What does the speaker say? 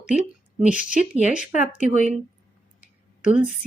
निश्चित यश प्राप्ती होईल. तुलसी.